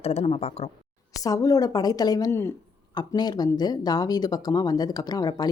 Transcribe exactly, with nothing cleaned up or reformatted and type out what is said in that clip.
நம்ம பார்க்குறோம். சவுலோட படைத்தலைவன் அப்னேர் வந்து தாவீது பக்கமாக வந்ததுக்கப்புறம் அவரை பழி.